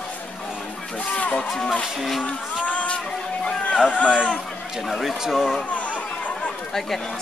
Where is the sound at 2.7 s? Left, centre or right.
Left.